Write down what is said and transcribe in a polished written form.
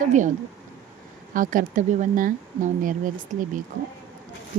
ಕರ್ತವ್ಯ ಅದು. ಆ ಕರ್ತವ್ಯವನ್ನು ನಾವು ನೆರವೇರಿಸಲೇಬೇಕು.